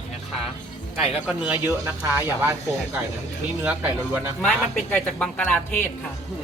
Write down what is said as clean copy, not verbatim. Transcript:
นะคะ ไก่แล้วก็เนื้อเยอะนะคะ อย่าว่าโครงไก่นะนี่เนื้อไก่ล้วนๆนะคะ ไม่มันเป็นไก่จากบังกลาเทศค่ะ